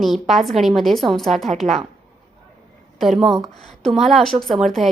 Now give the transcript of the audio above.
पाचगणीमध्ये संसार थाटला. तर मग तुम्हाला अशोक समर्थ.